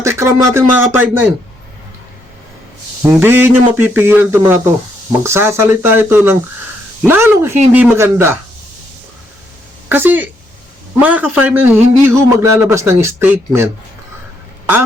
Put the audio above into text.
Tekram natin, mga ka-59. Hindi nyo mapipigilan itong mga to. Magsasalita ito ng lalong hindi maganda. Kasi, mga ka-59, hindi ho maglalabas ng statement.